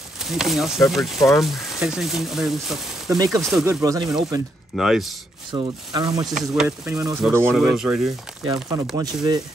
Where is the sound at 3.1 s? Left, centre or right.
Centre.